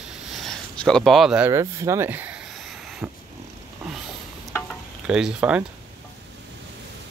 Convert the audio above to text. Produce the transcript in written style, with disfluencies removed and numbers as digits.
It's got the bar there, everything on it. Crazy find.